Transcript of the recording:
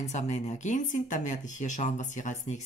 Gemeinsame Energien sind. Dann werde ich hier schauen, was ihr als nächstes